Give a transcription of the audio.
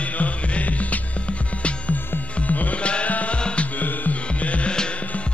Noch nicht. Und keiner hat gesungen.